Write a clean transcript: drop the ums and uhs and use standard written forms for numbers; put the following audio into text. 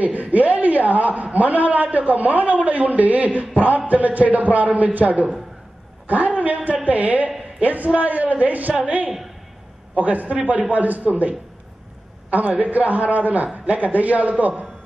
ఏలియా మనలాంటి ఒక మానవుడై ఉండి ప్రార్థన చేయడం ప్రారంభించాడు. కారణం ఏమిటంటే ఇశ్రాయేలు దేశాన్ని ఒక స్త్రీ పరిపాలిస్తుంది. ఆమె విగ్రహారాధన లేక దయ్యాలతో.